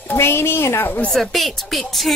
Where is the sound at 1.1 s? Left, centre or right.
Centre.